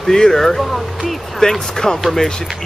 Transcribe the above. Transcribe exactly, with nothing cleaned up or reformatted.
Theater. Thanks, confirmation.